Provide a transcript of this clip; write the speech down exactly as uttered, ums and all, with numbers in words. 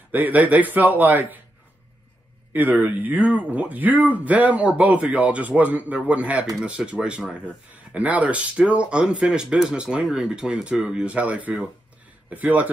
They, they, they felt like either you, you, them, or both of y'all just wasn't, they wasn't happy in this situation right here. And now there's still unfinished business lingering between the two of you is how they feel. They feel like